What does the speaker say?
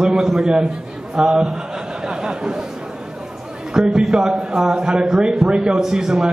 Living with him again. Craig Peacock had a great breakout season last